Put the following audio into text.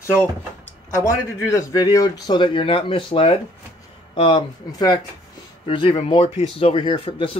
So I wanted to do this video so that you're not misled. In fact, there's even more pieces over here. This